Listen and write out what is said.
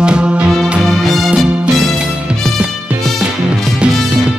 (no speech)